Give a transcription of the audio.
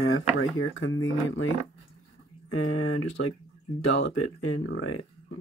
Half right here conveniently, and just like dollop it in right.